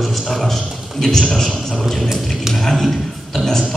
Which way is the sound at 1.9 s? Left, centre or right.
Centre.